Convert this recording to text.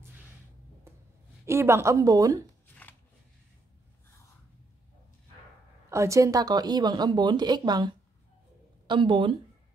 Y bằng âm 4. Ở trên ta có y bằng âm 4 thì x bằng âm 4.